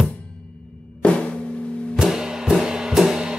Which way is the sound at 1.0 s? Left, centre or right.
Left.